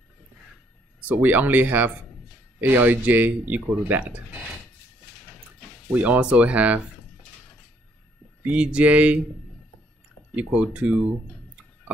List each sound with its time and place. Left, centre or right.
1.0 s speech: right
5.9 s speech: centre
8.5 s speech: centre
10.3 s speech: centre